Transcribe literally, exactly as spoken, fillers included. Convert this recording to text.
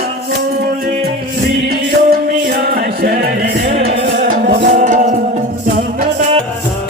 बोले। श्री ओमिया शरण मम।